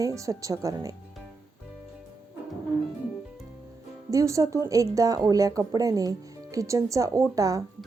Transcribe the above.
स्वच्छ करणे. दिवसातून एकदा ओल्या कपड्याने किचनचा ओटा.